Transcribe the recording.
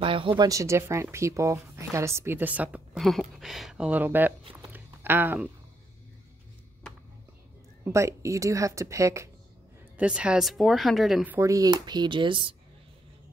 By a whole bunch of different people. I gotta speed this up a little bit. But you do have to pick. This has 448 pages.